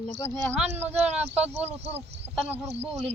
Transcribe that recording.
એટલે પછી હાનનું જો પગ ઓલું થોડુંક અત્યારમાં થોડુંક બહુ લીલું.